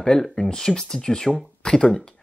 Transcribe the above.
Appelle une substitution tritonique.